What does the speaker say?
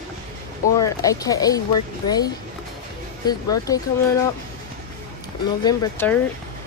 Or AKA Work Bay. His birthday coming up November 3rd.